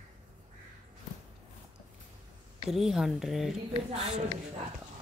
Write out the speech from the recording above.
$375.